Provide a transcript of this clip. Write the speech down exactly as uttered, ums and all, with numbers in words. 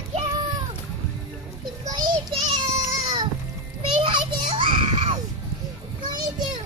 Có triệu.